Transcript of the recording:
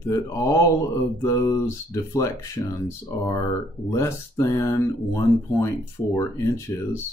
that all of those deflections are less than 1.4 inches.